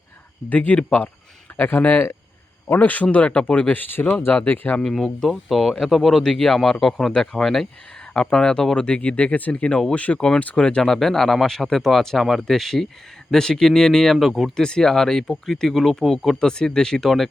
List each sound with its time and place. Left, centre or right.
0.5 s speech: left
3.8 s speech: left
4.8 s speech: centre
7.1 s speech: centre
7.4 s speech: centre
8.1 s speech: centre
10.2 s speech: centre
10.8 s speech: centre
14.5 s speech: centre